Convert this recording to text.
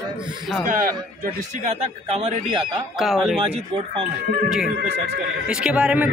इसका जो डिस्ट्रिक्ट आता कामारेड्डी आता, अल माजिद गोट फार्म है। जी। यूट्यूब पे सर्च कर। इसके बारे में।